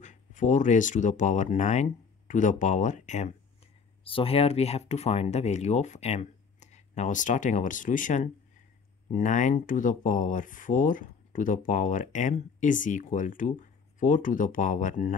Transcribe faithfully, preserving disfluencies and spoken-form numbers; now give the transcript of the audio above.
four raised to the power nine to the power m. So here we have to find the value of m. Now starting our solution, nine to the power four to the power m is equal to four to the power nine.